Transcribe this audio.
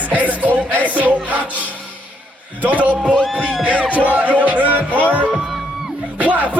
XOXO 떡볶이의 좋아요는.